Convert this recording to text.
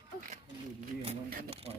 มันอยู่ดีๆของมันก็มาปล่อย